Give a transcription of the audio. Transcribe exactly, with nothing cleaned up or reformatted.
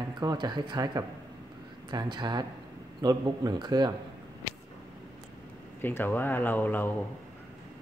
ก็จะคล้ายๆกับ การชาร์จโน้ตบุ๊กหนึ่งเครื่อง เพียงแต่ว่าเราเรา